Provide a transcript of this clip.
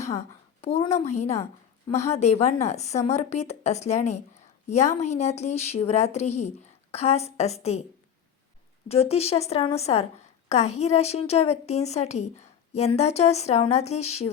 हा पूर्ण महिना महादेवांना समर्पित असल्याने या महिन्यातली शिवरात्रीही खास असते. ज्योतिषशास्त्रानुसार काही राशींच्या व्यक्तींसाठी यंदाच्या श्रावणातली.